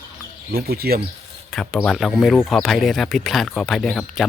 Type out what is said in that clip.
หลวงปู่เจียม ครับประวัติเราก็ไม่รู้ขออภัยด้วยนะครับผิดพลาดขออภัยด้วยครับจำ